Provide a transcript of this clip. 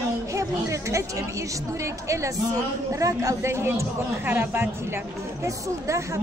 Гьеб мун рекъечӀеб иш дур рекӀеласул ракӀалда гьечӀого ккараб батила. Гьесул дагьаб.